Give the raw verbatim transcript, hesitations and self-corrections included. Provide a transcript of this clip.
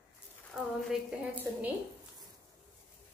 अब हम देखते हैं चुन्नी।